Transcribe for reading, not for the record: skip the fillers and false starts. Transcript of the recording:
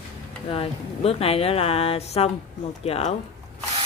Rồi bước này nữa là xong một chỗ.